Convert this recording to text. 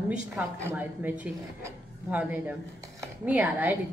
Միշտ թափում է այդ մեջի բաները։ Մի արա, էլի։